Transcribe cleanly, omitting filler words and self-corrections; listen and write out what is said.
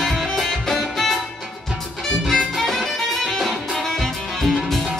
(no speech)